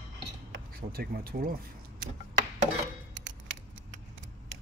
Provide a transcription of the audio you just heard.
So I'll take my tool off.